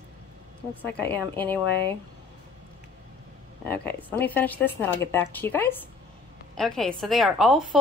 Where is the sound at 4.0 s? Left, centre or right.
Centre.